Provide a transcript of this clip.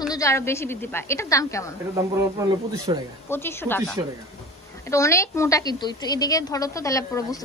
সৌন্দর্য আরো বেশি বৃদ্ধি পায়। এটার দাম কেমন? এটার দাম পড়বে আপনার হলো 2500 টাকা। 2500 টাকা। 2500 টাকা। এটা অনেক মোটা কিন্তু, একটু এদিকে ধরো তো তাহলে পুরো বুঝতে।